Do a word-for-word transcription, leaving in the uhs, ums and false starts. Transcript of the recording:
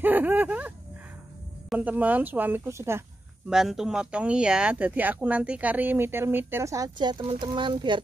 Teman-teman, suamiku sudah bantu motongi ya. Jadi aku nanti kari mitel-mitel saja teman-teman, biar.